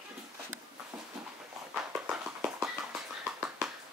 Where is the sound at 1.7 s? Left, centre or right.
Centre.